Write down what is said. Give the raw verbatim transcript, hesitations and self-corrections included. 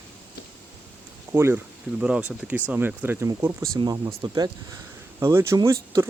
Колір підбирався такий самий, як в третьому корпусі, Магма сто п'ять. Але чомусь.